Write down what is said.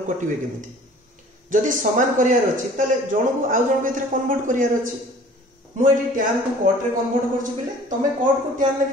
କଟିବେ କେମିତି? ଯଦି ସମାନ କରିବାର ଅଛି, ତାହେଲେ ଜଣକୁ ଆଉ ଜଣକୁ ଏଥିରେ କନଭର୍ଟ କରିବାର ଅଛି। ମୁଁ ଏଠି ଟ୍ୟାନ୍କୁ କଟ୍ରେ କନଭର୍ଟ କରୁଛି ପିଲେ, ତମେ କଟ୍କୁ ଟ୍ୟାନ୍ରେ।